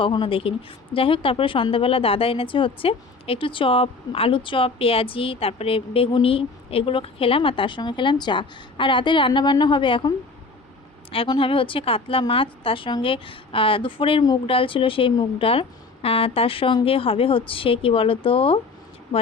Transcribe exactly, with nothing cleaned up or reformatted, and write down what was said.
কখনো দেখিনি। যাই হোক, তারপরে সন্ধ্যাবেলা দাদা এনেছে হচ্ছে একটু চপ, আলুর চপ, পেঁয়াজি, তারপরে বেগুনি, এগুলো খেলাম আর তার সঙ্গে খেলাম চা। আর রাতে রান্নাবান্না হবে এখন। এখন হবে হচ্ছে কাতলা মাছ, তার সঙ্গে দুপুরের মুগ ডাল ছিল, সেই মুগ ডাল, তার সঙ্গে হবে হচ্ছে কি বলতো।